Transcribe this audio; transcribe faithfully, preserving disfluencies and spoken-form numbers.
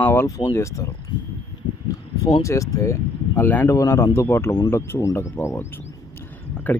మా వాళ్ళు ఫోన్ చేస్తారు. ఫోన్ చేస్తే ఆ ల్యాండ్ ఓనర్ అందుబాటులో ఉండొచ్చు, ఉండకపోవచ్చు. అక్కడికి.